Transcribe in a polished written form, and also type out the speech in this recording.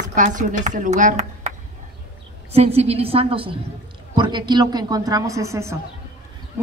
Espacio, en este lugar, sensibilizándose, porque aquí lo que encontramos es eso.